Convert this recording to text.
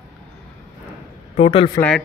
Total flat.